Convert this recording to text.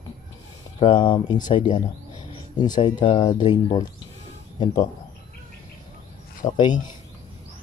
From inside the drain bolt. Yan po. Okay.